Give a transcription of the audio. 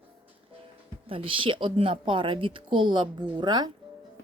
Далі ще одна пара від Колабура.